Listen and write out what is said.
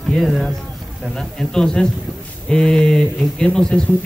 Piedras, ¿verdad? Entonces, ¿en qué nos es útil?